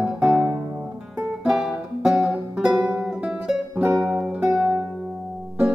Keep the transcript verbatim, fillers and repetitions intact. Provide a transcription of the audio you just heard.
(no speech)